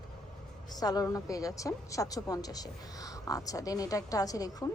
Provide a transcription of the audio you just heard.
সালোয়ার পেয়ে যাচ্ছেন 750-এ। আচ্ছা, দেন এটা একটা আছে দেখুন।